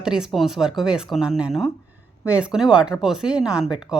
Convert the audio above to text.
3 spoons వరకు వేసుకున్నాను నేను. వేసుకుని వాటర్ పోసి నానబెట్టుకోవాలి.